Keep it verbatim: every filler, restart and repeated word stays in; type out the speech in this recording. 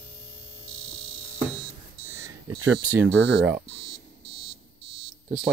It trips the inverter out. Just like